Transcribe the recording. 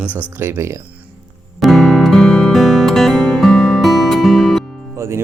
Subscribe ചെയ്യുക. അപ്പോൾ അതിന്.